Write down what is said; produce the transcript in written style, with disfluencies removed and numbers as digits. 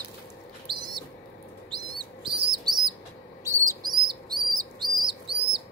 (no speech)